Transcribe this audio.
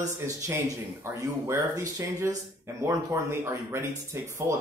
Is changing. Are you aware of these changes? And more importantly, are you ready to take full